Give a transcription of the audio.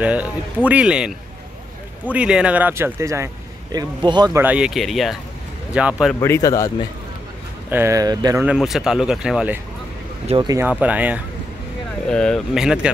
पूरी लेन अगर आप चलते जाएं, एक बहुत बड़ा ये एक एरिया है जहाँ पर बड़ी तादाद में बैरून मुल्क से ताल्लुक़ रखने वाले जो कि यहाँ पर आए हैं, मेहनत कर।